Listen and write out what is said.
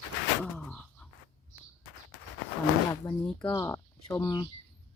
ก็ สำหรับวันนี้ก็ชม